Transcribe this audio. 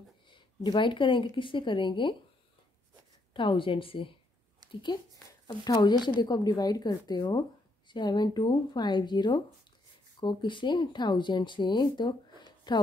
Divide करेंगे किससे करेंगे, 1000 से, ठीक है। अब 1000 से देखो, अब डिवाइड करते हो 7250 को किससे, 1000 से, तो।